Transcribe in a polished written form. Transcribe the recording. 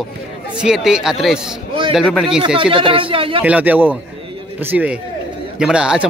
7-3 del primer 15, 7-3. El la huevo. Recibe. Llamará, alza.